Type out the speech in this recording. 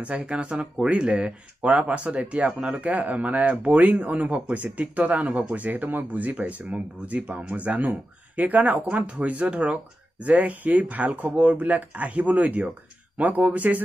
শিক্ষানুষ্ঠানত কৰিলে, কৰাৰ পাছত এতিয়া আপোনালোকে মানে বৰিং অনুভৱ কৰিছে, তিক্ততা অনুভৱ কৰিছে। সেইটো মই বুজি পাইছোঁ, মই বুজি পাওঁ, মই জানো। সেইকাৰণে অকণমান ধৈৰ্য ধৰক যে সেই ভাল খবৰবিলাক আহিবলৈ দিয়ক। মই ক'ব বিচাৰিছোঁ।